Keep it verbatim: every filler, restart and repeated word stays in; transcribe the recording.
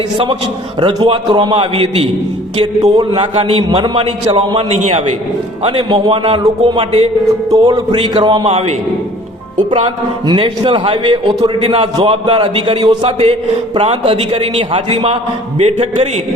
સમક્ષ રજૂઆત કરવામાં આવી હતી કે ટોલ નાકાની મનમાની ચલાવવામાં નહીં આવે અને મહુવાના લોકો માટે ટોલ ફ્રી કરવામાં આવે. ઉપરાંત નેશનલ હાઈવે ઓથોરિટીના જવાબદાર અધિકારીઓ સાથે પ્રાંત અધિકારીની હાજરીમાં બેઠક કરી.